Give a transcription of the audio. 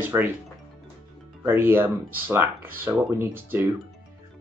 It's very, very slack. So what we need to do